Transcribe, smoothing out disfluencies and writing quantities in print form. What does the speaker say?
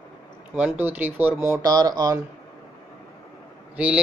1 2 3 4 motor on relay.